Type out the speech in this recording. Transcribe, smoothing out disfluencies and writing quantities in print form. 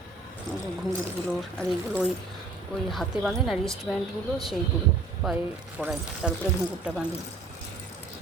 ঘুঙুরগুলো আর এগুলো ওই ওই হাতে বাঁধে না রিস্ট ব্যান্ডগুলো, সেইগুলো পায়ে পরাই, তারপরে ঘুঙুরটা বাঁধি।